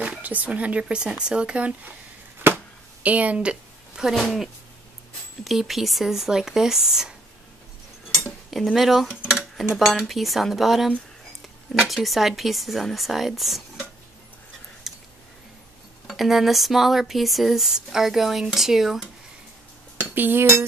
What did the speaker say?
Just 100% silicone, and putting the pieces like this in the middle, and the bottom piece on the bottom, and the two side pieces on the sides. And then the smaller pieces are going to be used.